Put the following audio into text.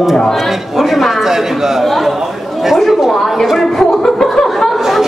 不是吗？在那个不是抹，也不是扑。